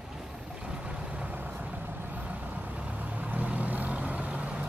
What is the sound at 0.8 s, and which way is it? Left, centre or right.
Vehicle, right.